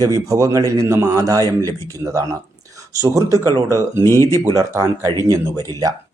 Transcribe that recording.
വിഭവങ്ങളിൽ നിന്നും ആദായം ലഭിക്കുന്നതാണ്. സുഹൃത്തുക്കളോട് നീതി പുലർത്താൻ കഴിഞ്ഞെന്നു വരില്ല.